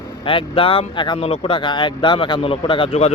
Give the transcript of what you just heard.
একদম 51 লক্ষ টাকা, একদম 51 লক্ষ টাকা। যোগাযোগ।